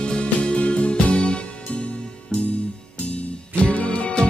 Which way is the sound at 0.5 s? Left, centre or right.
Left.